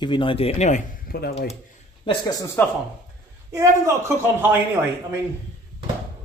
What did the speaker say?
Give you an idea. Anyway, put that away. Let's get some stuff on. You haven't got to cook on high anyway. I mean,